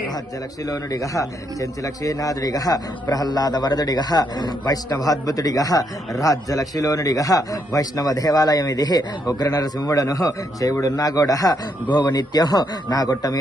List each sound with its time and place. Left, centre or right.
0.6 s a man's voice: left
11.9 s speech: left